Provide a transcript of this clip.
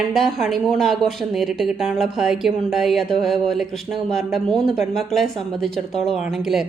രണ്ടാം ഹണിമൂൺ ആഘോഷം നേരിട്ട് കിട്ടാനുള്ള ഭാഗ്യമുണ്ടായി. അതുപോലെ കൃഷ്ണകുമാറിന്റെ 3 പെൺമക്കളെ സംബന്ധിച്ചിടത്തോളം ആണെങ്കിൽ